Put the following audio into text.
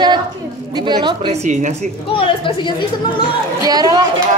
Dibelokin. Ekspresinya sih. Kok nggak ada ekspresinya sih? Seneng dong. Ya udah lah.